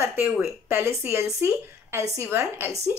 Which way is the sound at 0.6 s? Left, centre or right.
Right.